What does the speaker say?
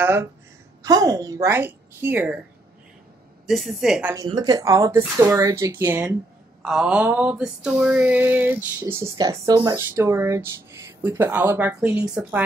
Home right here. This is it. I mean, look at all the storage again. All the storage. It's just got so much storage. We put all of our cleaning supplies.